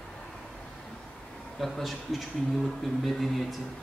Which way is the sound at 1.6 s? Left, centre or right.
Centre.